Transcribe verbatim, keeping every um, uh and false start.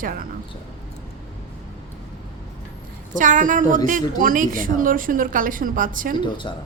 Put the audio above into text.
চার আনা। চার আনার মধ্যে অনেক সুন্দর সুন্দর কালেকশন পাচ্ছেন। এটাও চার।